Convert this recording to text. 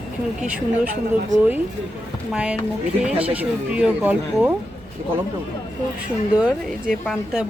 কি সুন্দর সুন্দর বই, মায়ের মুখে শিশুর প্রিয় গল্প, খুব সুন্দর। এই যে পান্তা।